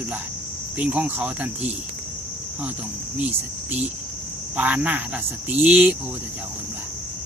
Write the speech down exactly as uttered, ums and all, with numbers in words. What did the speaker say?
ราชเป็นของเขาทันที เราต้องมีสติ ปานาตสติพระพุทธเจ้าคนว่า